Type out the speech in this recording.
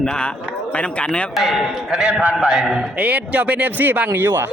นะฮะ ไปนำกันนะครับ คะแนนผ่านไป เอ๊ะ เจ้าเป็น FC บั้งนี้อยู่บ่